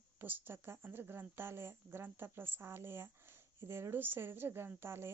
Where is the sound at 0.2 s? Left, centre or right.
Right.